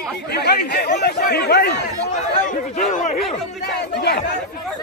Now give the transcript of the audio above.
He waiting. He waiting. Here's the jury right here. You got it.